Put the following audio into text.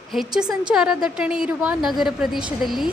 ಹೆಚ್ಚು ಸಂಚಾರ ದಟ್ಟಣೆ ಇರುವ ನಗರ ಪ್ರದೇಶದಲ್ಲಿ.